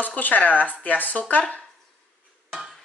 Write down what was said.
2 cucharadas de azúcar.